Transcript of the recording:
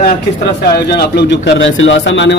किस तरह से आयोजन आप लोग जो कर रहे हैं सिलवासा में आने?